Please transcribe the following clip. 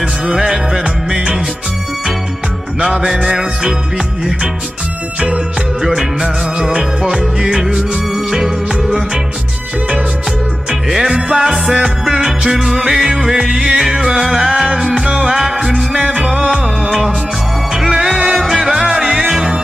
Is left in me. Nothing else would be good enough for you. Impossible to live with you, and I know I could never live without you.